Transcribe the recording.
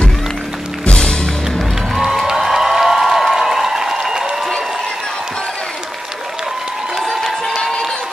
Dziękujemy, Opole! Do zobaczenia niedługo!